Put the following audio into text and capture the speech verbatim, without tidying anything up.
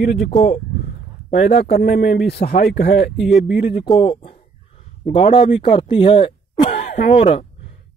वीर्य को पैदा करने में भी सहायक है। ये वीर्य को गाढ़ा भी करती है और।